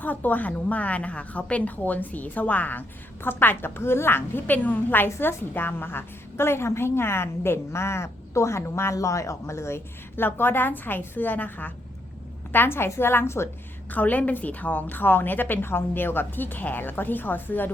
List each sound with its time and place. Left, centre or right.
0.0 s a woman's voice: left
13.9 s a woman's voice: left